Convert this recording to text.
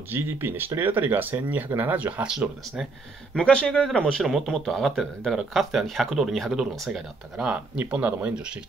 GDP ね、1人当たりが1278ドルですね。昔に比べたらもちろんもっともっと上がってるね。だからかつては100ドル、200ドルの世界だったから、日本なども援助してき